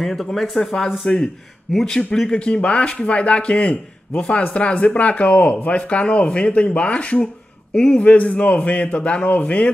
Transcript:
Como é que você faz isso aí? Multiplica aqui embaixo que vai dar quem? Vou trazer para cá, ó. Vai ficar 90 embaixo. 1 vezes 90 dá 90.